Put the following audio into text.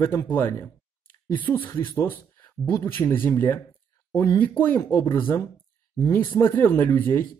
В этом плане. Иисус Христос, будучи на земле, Он никоим образом не смотрел на людей.